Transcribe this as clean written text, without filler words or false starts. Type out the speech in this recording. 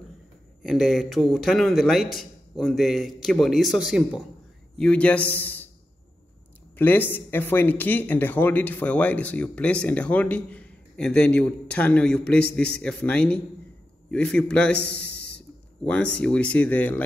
And to turn on the light on the keyboard is so simple. You just place Fn key and hold it for a while. So you place and hold it, and then you turn, you place this F9. If you press once, you will see the light.